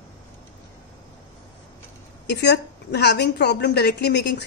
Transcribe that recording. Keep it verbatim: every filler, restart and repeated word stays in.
If you are having problem directly making